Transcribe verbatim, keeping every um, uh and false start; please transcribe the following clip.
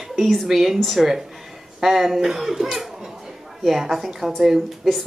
Ease me into it. Um, yeah, I think I'll do this.